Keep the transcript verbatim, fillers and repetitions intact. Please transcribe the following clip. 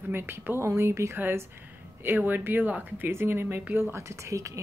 Government people, only because it would be a lot confusing and it might be a lot to take in.